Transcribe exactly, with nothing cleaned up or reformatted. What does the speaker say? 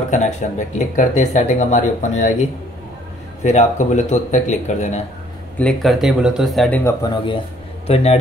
Connection पे click करते ही setting हमारी ओपन हो जाएगी। फिर आपको ब्लूटूथ पे क्लिक कर देना है। क्लिक करते ही Bluetooth setting open हो गया। तो नेट।